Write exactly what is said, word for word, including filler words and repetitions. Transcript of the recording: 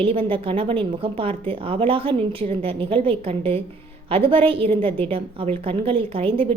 வெளிவந்த கணவனின் முகம் பார்த்து ஆவலாக நின்றிருந்த நிகழ்வைக் கண்டு அதுவரை இருந்த திடம் அவள் கண்களில் கரைந்துவிடும்.